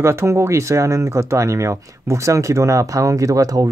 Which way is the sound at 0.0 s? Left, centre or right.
Right.